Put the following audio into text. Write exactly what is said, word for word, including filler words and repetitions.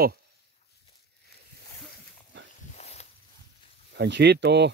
Panchito.